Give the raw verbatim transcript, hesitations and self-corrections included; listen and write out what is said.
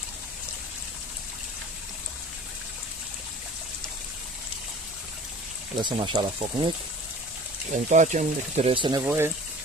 Lăsăm așa la foc mic, le întoarcem de câte ori este nevoie.